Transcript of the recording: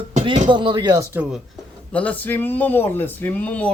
3 burner gas stove, നല്ല slim model.